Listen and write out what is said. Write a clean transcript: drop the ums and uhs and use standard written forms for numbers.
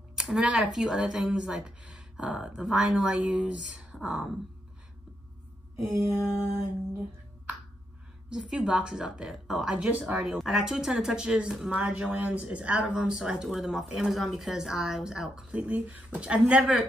And then I got a few other things like the vinyl I use, and there's a few boxes out there. Oh, I just already, I got two Tender Touches. My Joann's is out of them, so I had to order them off Amazon because I was out completely, which I've never